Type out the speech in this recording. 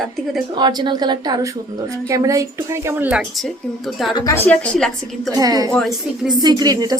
তার থেকে দেখো। অরিজিনাল কালারটা আরো সুন্দর। ক্যামেরায় একটুখানি কেমন লাগছে, কিন্তু দারুণ। আকাশি আকাশি লাগছে কিন্তু। হ্যাঁ, sea green. Sea green এটা।